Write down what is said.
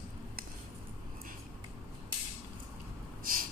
(no speech)